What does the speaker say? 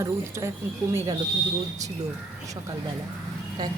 রোদটা এখন কমে গেল, কিন্তু রোদ ছিল সকালবেলা। তা।